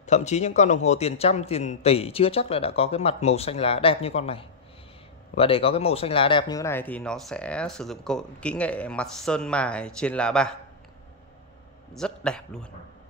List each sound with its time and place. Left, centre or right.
0.0 s a man's voice: left; by 10.5 s centre
11.9 s a man's voice: centre